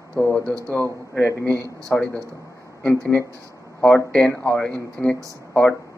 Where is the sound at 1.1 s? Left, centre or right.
Left.